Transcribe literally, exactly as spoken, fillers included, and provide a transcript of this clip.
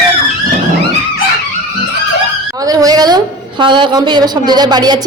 আমাদের হয়ে গেল খাওয়া দাওয়া কমপ্লিট, এবার সব যে যার বাড়ি যাচ্ছে।